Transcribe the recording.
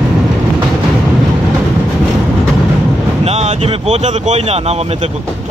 ना अज मैं पहुंचा तो कोई ना, ना मैं तो।